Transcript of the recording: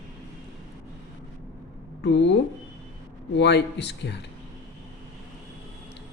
Two y square.